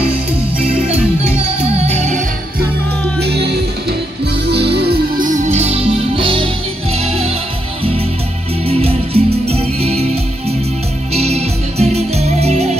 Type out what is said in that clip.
Tanto mal me hiciste tú, marchita, Marjorie, te perder.